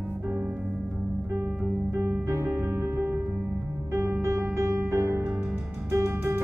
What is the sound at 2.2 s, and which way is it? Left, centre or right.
Music, right.